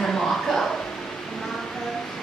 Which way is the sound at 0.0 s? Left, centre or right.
Centre.